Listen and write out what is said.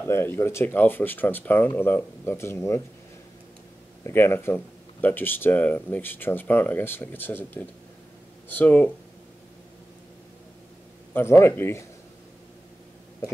There, you've got to take alpha as transparent, or that doesn't work. Again, that just makes it transparent, I guess, like it says it did. So, ironically, I think.